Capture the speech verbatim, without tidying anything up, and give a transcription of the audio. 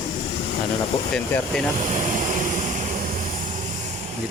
Ano na po, ten thirty na.